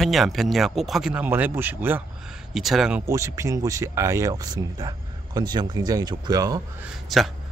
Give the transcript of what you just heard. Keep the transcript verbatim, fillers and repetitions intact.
폈냐 안 폈냐 꼭 확인 한번 해보시고요. 이 차량은 꽃이 핀 곳이 아예 없습니다. 컨디션 굉장히 좋고요. 자.